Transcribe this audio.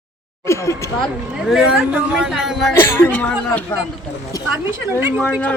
వాళ్ళు ఉన్నది లేదా గవర్నమెంట్ ల్యాండ్. Permission ఉంటే చూపించు.